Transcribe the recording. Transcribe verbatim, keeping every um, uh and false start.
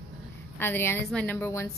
Adrian is my number one.